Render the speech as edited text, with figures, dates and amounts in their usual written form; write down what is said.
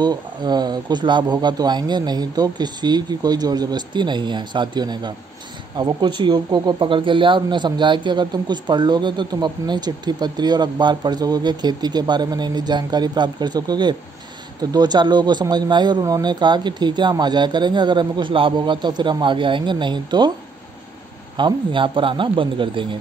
कुछ लाभ होगा तो आएंगे, नहीं तो किसी की कोई ज़ोर ज़बरदस्ती नहीं है, साथियों ने कहा। अब वो कुछ युवकों को पकड़ के लिया और उन्हें समझाया कि अगर तुम कुछ पढ़ लोगे तो तुम अपनी चिट्ठी पत्री और अखबार पढ़ सकोगे, खेती के बारे में नई नई जानकारी प्राप्त कर सकोगे। तो दो चार लोगों को समझ में आई और उन्होंने कहा कि ठीक है, हम आ जाया करेंगे, अगर हमें कुछ लाभ होगा तो फिर हम आगे आएंगे, नहीं तो हम यहाँ पर आना बंद कर देंगे।